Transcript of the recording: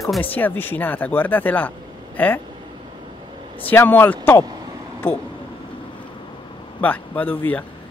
Come si è avvicinata, guardate là, eh? Siamo al toppo. Vai, vado via.